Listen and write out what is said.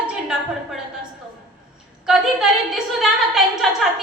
झेंडा फडफडत असतो. कधीतरी दिसू द्या ना त्यांच्या छाती.